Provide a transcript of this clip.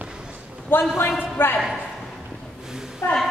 1 point, red. Fence.